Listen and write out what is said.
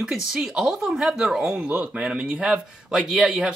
You can see all of them have their own look, man. I mean, you have, like, yeah, you have